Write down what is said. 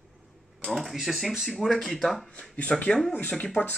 Pronto. E você sempre segura aqui, tá? Isso aqui pode